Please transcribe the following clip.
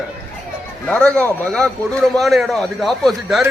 நரகம் மகா கொடூரமான இடம். அதுக்கு ஆப்போசிட்.